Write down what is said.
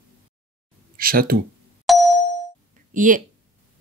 Château. いえ。